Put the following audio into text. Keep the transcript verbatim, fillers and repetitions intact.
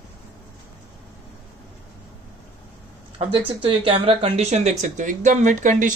आप देख सकते हो ये कैमरा कंडीशन देख सकते हो, एकदम मिड कंडीशन।